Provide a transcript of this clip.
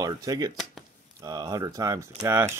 tickets, 100 times the cash.